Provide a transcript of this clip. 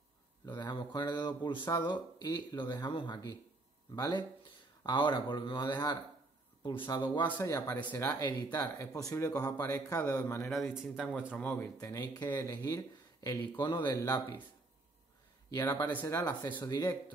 Lo dejamos con el dedo pulsado y lo dejamos aquí, ¿vale? Ahora volvemos a dejar pulsado WhatsApp y aparecerá editar. Es posible que os aparezca de manera distinta en vuestro móvil. Tenéis que elegir el icono del lápiz. Y ahora aparecerá el acceso directo.